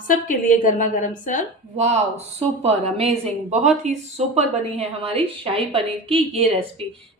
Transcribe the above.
सबके लिए गर्मा गर्म सर्व। वाह, सुपर अमेजिंग, बहुत ही सुपर बनी है हमारी शाही पनीर की ये रेसिपी।